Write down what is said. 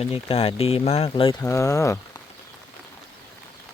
รยากาศดีมากเลยเธอ.